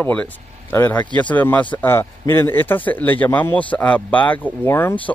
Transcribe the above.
Árboles. A ver, aquí ya se ve más. Miren, estas le llamamos bagworms.